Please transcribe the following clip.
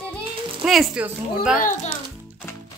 Ne istiyorsun burada? Buradan.